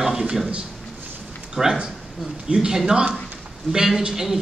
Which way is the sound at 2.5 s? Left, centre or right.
Centre.